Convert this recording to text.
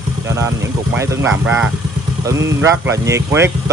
Cho nên những cục máy Tuấn làm ra, Tuấn rất là nhiệt huyết.